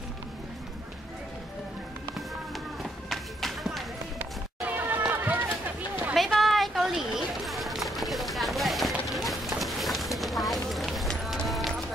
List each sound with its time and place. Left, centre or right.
2.8 s run: centre
4.2 s run: right
6.1 s a sound: centre
10.1 s run: centre
11.4 s clip-clop: centre